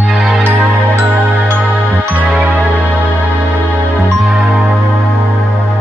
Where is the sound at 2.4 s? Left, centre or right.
Right.